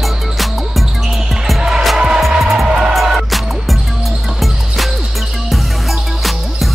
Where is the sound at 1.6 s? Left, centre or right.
Centre.